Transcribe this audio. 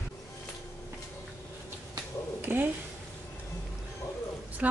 Oke.